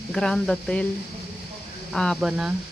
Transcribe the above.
Гранд-отель Абана.